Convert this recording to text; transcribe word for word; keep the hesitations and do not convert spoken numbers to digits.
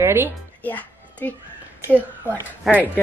Ready? Yeah. Three, two, one. All right, go.